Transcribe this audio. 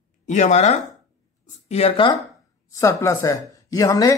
ये हमारा ईयर का सरप्लस है। ये हमने।